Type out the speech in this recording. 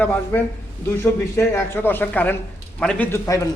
আসবেন 220-এ 110-এর কারেন্ট মানে বিদ্যুৎ পাইবেন।